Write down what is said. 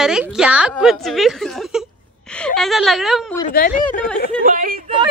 अरे क्या कुछ भी, ऐसा लग रहा है मुर्गा नहीं होता।